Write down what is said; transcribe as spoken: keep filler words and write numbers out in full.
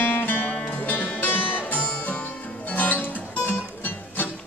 (no speech)